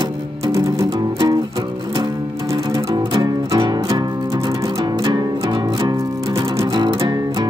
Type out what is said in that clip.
(no speech)